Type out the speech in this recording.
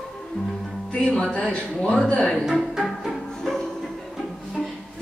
Ты мотаешь мордой.